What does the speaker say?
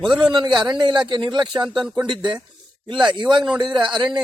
ಮೊದಲು ನನಗೆ ಅರಣ್ಯ ಇಲಾಖೆ ನಿರ್ಲಕ್ಷ್ಯ ಅಂತ ಅನ್ಕೊಂಡಿದ್ದೆ. ಇಲ್ಲ, ಇವಾಗ ನೋಡಿದ್ರೆ ಅರಣ್ಯ.